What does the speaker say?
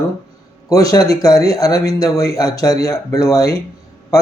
ಕೋಶಾಧಿಕಾರಿ ಅರವಿಂದ ವೈ ಆಚಾರ್ಯ ಬೆಳುವಾಯಿ.